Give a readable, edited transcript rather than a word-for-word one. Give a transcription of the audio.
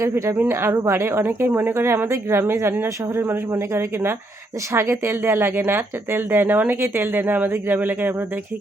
Vitamin আরও বাড়ে। অনেকেই মনে করে আমাদের গ্রামে, জানি না শহরের মানুষ মনে করে কিনা, যে শাকে তেল দেওয়া লাগে না, তেল দেয় না, অনেকেই তেল দেয় না আমাদের গ্রাম এলাকায় আমরা দেখি।